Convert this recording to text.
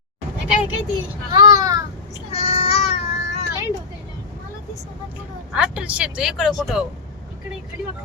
काय काय ती हा लँड होते, मला दिसत. अटल सेतू इकडं कुठं? इकडे खाली.